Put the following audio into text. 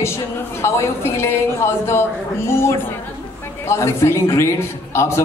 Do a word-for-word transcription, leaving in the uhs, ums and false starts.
How are you feeling? How's the mood? How's the I'm feeling great. आप सब।